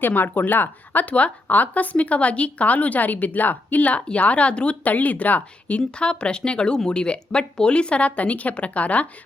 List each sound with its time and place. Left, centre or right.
0.1 s speech: left
1.0 s a woman's voice: left